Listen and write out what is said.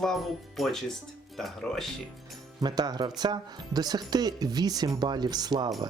Славу, почесть та гроші. Мета гравця – досягти 8 балів слави.